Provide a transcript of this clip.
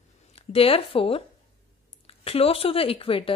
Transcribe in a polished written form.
Therefore, close to the equator,